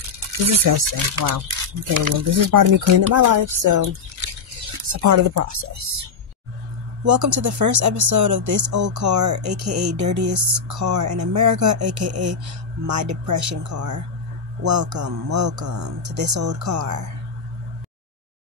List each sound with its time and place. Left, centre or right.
0.5 s speech: right
7.1 s speech: right